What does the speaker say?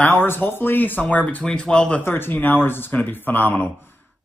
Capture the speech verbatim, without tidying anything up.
Hours, hopefully somewhere between twelve to thirteen hours. It's gonna be phenomenal.